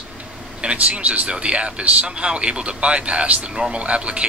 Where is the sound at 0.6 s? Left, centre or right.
Right.